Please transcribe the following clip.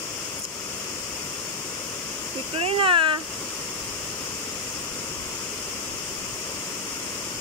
Piklina.